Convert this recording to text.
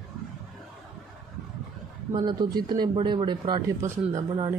मन्ने तो जितने बड़े बड़े पराठे पसंद है बनाने।